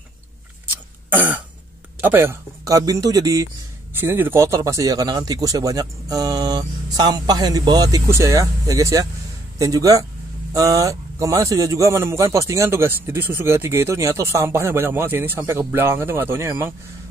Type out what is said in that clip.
Apa ya, kabin tuh jadi sini jadi kotor pasti ya, karena kan tikus ya banyak, sampah yang dibawa tikus ya guys ya. Dan juga kemarin saya juga menemukan postingan tuh guys. Jadi Suzuki Ertiga itu ternyata sampahnya banyak banget sini sampai ke belakang itu, nggak taunya memang.